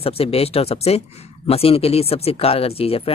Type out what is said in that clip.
सबसे बेस्ट और सबसे मशीन के लिए सबसे कारगर चीज़ है।